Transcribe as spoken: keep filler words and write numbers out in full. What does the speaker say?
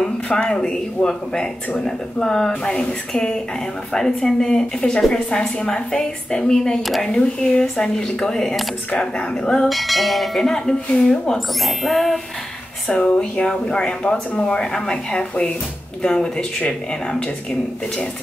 Finally, welcome back to another vlog. My name is Kay. I am a flight attendant. If it's your first time seeing my face, that means that you are new here, so I need you to go ahead and subscribe down below. And if you're not new here, welcome back, love. So y'all, we are in Baltimore. I'm like halfway done with this trip and I'm just getting the chance to